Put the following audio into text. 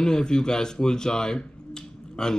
Know if you guys full joy and